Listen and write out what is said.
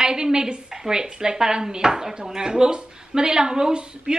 I even made a spritz, like parang mist or toner. Rose, madali lang, rose, pure.